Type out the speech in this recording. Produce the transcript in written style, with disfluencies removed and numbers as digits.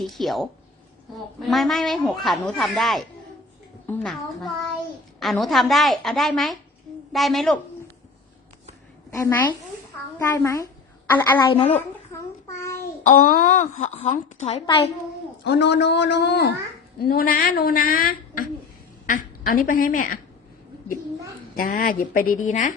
สีเขียว ไม่ไม่ไม่หกค่ะหนูทำได้หนักนะอ่ะหนูทำได้เอาได้ไหมได้ไหมลูก ได้ไหมได้ไหมอะไรอะไรนะลูก ของไป อ๋อของถอยไปโอ้ no no no no นะ no นะอ่ะอ่ะเอานี้ไปให้แม่อ่ะหยิบจ้าหยิบไปดีๆนะ